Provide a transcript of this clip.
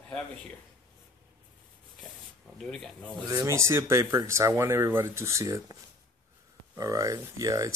I have it here. Okay, I'll do it again. No, let me see the paper because I want everybody to see it. All right. Yeah, it's.